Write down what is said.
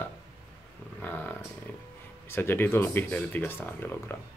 Nah, bisa jadi itu lebih dari 3,5 kg.